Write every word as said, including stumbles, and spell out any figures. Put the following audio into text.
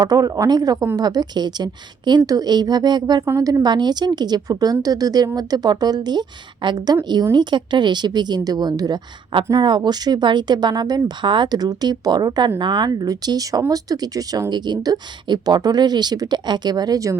পটল অনেক রকমভাবে খেয়েছেন, কিন্তু এইভাবে একবার কোনো দিন বানিয়েছেন কি যে ফুটন্ত দুধের মধ্যে পটল দিয়ে? একদম ইউনিক একটা রেসিপি কিন্তু বন্ধুরা, আপনারা অবশ্যই বাড়িতে বানাবেন। ভাত, রুটি, পরোটা, নান, লুচি সমস্ত কিছুর সঙ্গে কিন্তু এই পটলের রেসিপিটা একেবারে জমে।